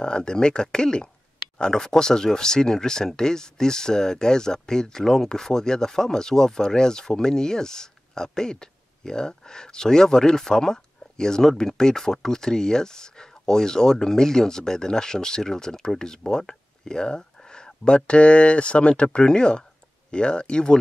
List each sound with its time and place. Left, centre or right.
0.0 s speech: centre